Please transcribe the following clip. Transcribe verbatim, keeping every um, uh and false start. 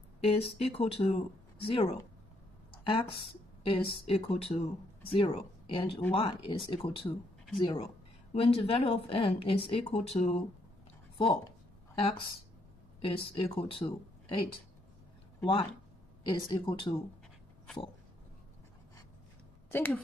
is equal to zero, x is equal to zero, and y is equal to zero. When the value of n is equal to four, x is equal to eight, y is equal to four. Thank you.